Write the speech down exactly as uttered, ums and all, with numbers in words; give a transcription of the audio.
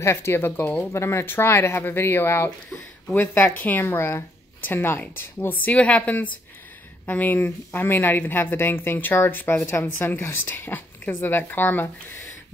Hefty of a goal, but I'm gonna try to have a video out with that camera tonight. We'll see what happens. I mean, I may not even have the dang thing charged by the time the sun goes down because of that karma.